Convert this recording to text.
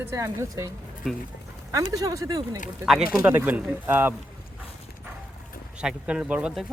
চাই, আমিও চাই। আমি তো সবার সাথে অভিনয় করতে চাই। আগে কোনটা দেখবেন, শাকিব খানের বরবাদ দেখবেন?